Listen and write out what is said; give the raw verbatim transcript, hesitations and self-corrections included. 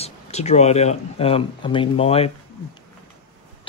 To dry it out. Um, I mean, my